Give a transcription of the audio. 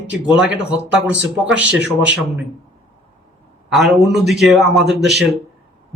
গলা কেটে হত্যা করেছে প্রকাশ্যে সবার সামনে। আর অন্যদিকে আমাদের দেশের